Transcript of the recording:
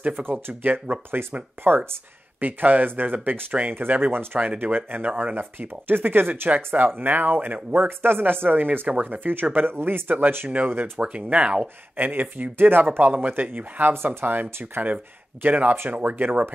Difficult to get replacement parts because there's a big strain because everyone's trying to do it and there aren't enough people. Just because it checks out now and it works doesn't necessarily mean it's gonna work in the future, but at least it lets you know that it's working now. And if you did have a problem with it, you have some time to kind of get an option or get a repair.